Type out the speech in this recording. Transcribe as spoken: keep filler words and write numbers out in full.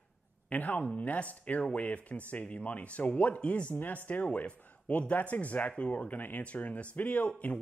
And how Nest Airwave can save you money. So what is Nest Airwave? Well, that's exactly what we're gonna answer in this video and